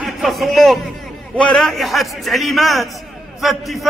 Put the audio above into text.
التسلط ورائحة التعليمات فالدفاع.